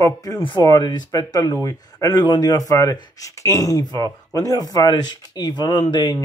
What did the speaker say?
po' più in fuori rispetto a lui, e lui continua a fare schifo, continua a fare schifo, non degno.